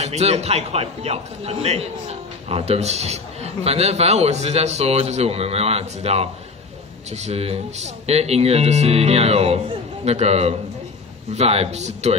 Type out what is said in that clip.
明年太快，不要，很累。啊，对不起，反正我是在说，就是我们没办法知道，就是因为音乐就是一定要有那个 vibe 是对。